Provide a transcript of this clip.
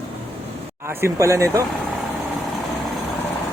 Asim pala nito.